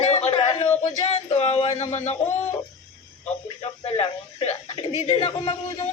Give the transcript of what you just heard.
Talo ko dyan. Kawawa naman ako. O, push up na lang. Hindi din ako marunong.